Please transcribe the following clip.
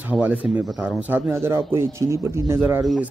हवाले से मैं बता रहा हूँ। साथ में अगर आपको ये चीनी पट्टी नज़र आ रही हो।